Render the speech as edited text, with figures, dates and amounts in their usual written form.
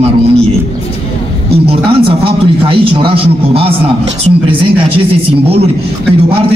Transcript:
României. Importanța faptului că aici, în orașul Covasna, sunt prezente aceste simboluri, pe de o parte,